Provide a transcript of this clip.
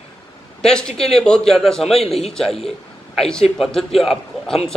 Test के लिए बहुत ज़्यादा समय नहीं चाहिए। ऐसी पद्धति आपको हम।